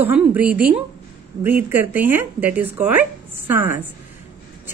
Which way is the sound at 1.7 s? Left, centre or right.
Centre.